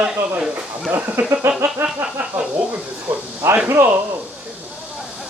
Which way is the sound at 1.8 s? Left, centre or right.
Right.